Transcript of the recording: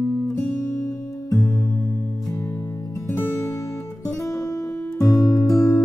(no speech)